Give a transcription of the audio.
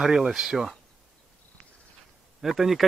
Грелось все. Это не